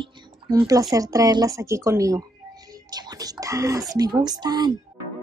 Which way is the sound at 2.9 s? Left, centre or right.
Centre.